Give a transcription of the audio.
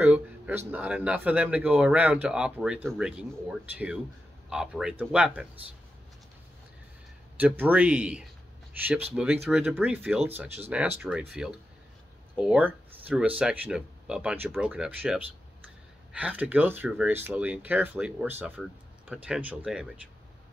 There's not enough of them to go around to operate the rigging or to operate the weapons. Debris. Ships moving through a debris field, such as an asteroid field, or through a section of a bunch of broken up ships, have to go through very slowly and carefully or suffer potential damage.